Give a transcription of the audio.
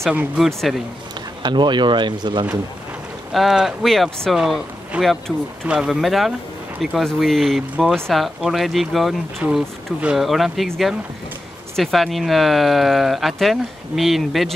Some good sailing. And what are your aims at London? We hope to have a medal, because we both are already gone to the Olympics game. Stéphane in Athens, me in Beijing.